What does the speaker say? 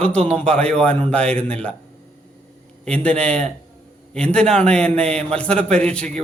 മറുത്തൊന്നും പറയുവാനുണ്ടായിരുന്നില്ല. എന്തിനാണ് എന്നെ മത്സര പരീക്ഷയ്ക്ക്